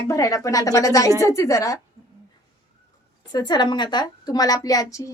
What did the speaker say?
भरायला पण आता मला जायचंच आहे जरा. सो चला मग, आता तुम्हाला आपली आजची.